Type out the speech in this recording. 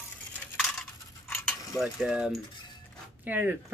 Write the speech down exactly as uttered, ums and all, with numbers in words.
But, um, yeah, it's